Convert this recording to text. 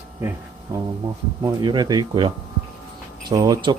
예, 요래 돼 있고요. 저쪽.